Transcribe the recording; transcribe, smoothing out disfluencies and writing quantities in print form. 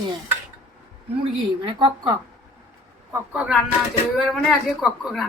মুরগি মানে cock cock cock cock রান্না হচ্ছে রবিবার, মানে আজকে কক কক রান্না।